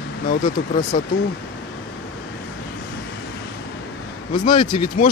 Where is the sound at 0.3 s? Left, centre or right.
Left.